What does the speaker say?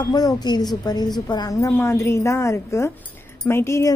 பார்க்கும்போது ஓகே இது சூப்பர் இது சூப்பர் அந்த மாதிரி தான் இருக்குது. மெட்டீரியல்.